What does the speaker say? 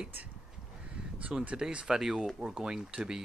So in today's video we're going to be